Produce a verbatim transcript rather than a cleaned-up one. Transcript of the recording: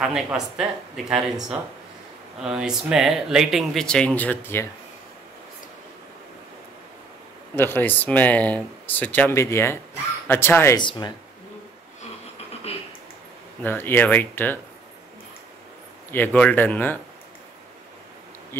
खाने के वास्ते दिखा रही सो। इसमें लाइटिंग भी चेंज होती है। देखो इसमें स्विच भी दिया है, अच्छा है इसमें। ये वाइट, ये गोल्डन।